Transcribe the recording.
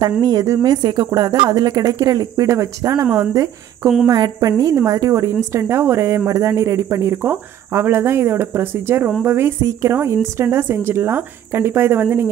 தண்ணி எதுவுமே சேர்க்கக்கூடாது. அதில் கிடைக்கிற லிக்விடை வச்சு தான் நம்ம வந்து குங்குமம் ஆட் பண்ணி இந்த மாதிரி ஒரு இன்ஸ்டண்ட்டாக ஒரு மருதாணி ரெடி பண்ணியிருக்கோம். அவ்வளோதான் இதோட ப்ரொசீஜர். ரொம்பவே சீக்கிரம் இன்ஸ்டண்ட்டாக செஞ்சிடலாம். கண்டிப்பாக இதை வந்து நீங்கள்